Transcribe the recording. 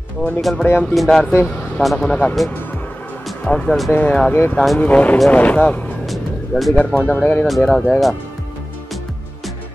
तो निकल पड़े हम तीन धार से खाना खुना खा के, अब चलते हैं आगे। टाइम भी बहुत हो गया भाई साहब, जल्दी घर पहुंचना पड़ेगा, नहीं तो अंधेरा हो जाएगा।